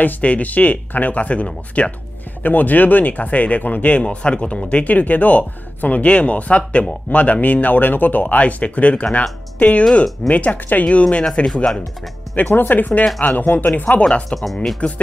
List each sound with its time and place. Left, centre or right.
0.0 s speech: left
2.4 s speech: left
11.4 s speech: centre
12.4 s speech: left
14.3 s speech: centre
14.8 s speech: left